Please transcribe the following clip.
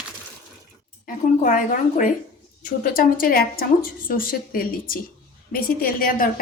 এখন কড়াই গরম করে ছোটো চামচের 1 চামচ সর্ষের তেল দিচ্ছি। বেশি তেল দেওয়ার দরকার।